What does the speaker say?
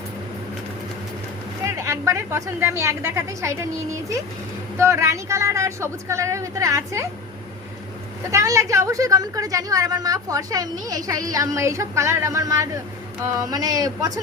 একবারের পছন্দে আমি এক দেখাতে শাড়িটা নিয়ে নিয়েছি। তো রানী কালার আর সবুজ কালারের ভিতরে আছে। তো কেমন লাগছে অবশ্যই কমেন্ট করে জানিও। আর আমার মা ফর্সা, এমনি এই শাড়ি এইসব কালার আমার মার মানে পছন্দ।